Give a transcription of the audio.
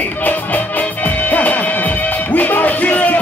We are just.